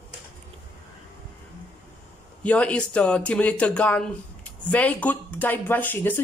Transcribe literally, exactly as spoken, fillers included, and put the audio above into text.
Here is the Terminator gun. Very good dry brushing. That's